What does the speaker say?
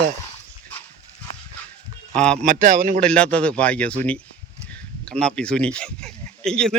ആ മറ്റേ അവനും കൂടെ ഇല്ലാത്തത് ഭാഗ്യം. സുനി കണ്ണാപ്പി സുനി. എനിക്ക്.